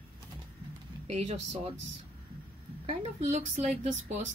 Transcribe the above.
Page of Swords. Kind of looks like this person.